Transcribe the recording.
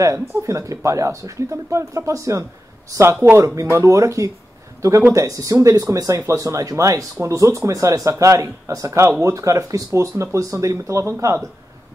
Não confio naquele palhaço, acho que ele tá me trapaceando. Saca o ouro, me manda o ouro aqui. Então o que acontece? Se um deles começar a inflacionar demais, quando os outros começarem a sacar, o outro cara fica exposto na posição dele muito alavancada.